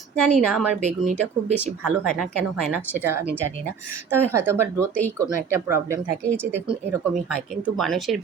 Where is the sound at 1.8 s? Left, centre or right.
Centre.